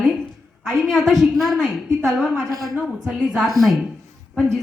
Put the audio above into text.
आई, मी आता शिकणार नाही, ती तलवार माझ्याकडनं उचलली जात नाही. पण.